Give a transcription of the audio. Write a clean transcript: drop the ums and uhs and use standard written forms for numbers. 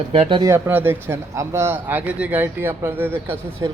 battery আপনারা দেখছেন, আমরা আগে যে গাড়িটি আপনাদের কাছে সেল